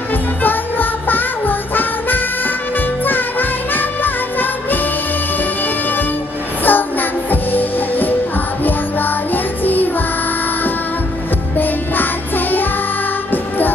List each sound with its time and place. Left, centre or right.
0.4 s music: left
6.6 s music: left
11.5 s music: left